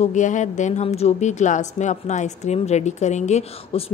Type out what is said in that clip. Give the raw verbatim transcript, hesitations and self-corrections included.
हो गया है। Then हम जो भी ग्लास में अपना ice cream ready करेंगे उसमें।